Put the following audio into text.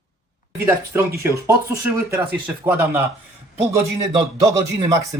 Widać, pstrągi się już podsuszyły. Teraz jeszcze wkładam na pół godziny, do godziny maksymalnie.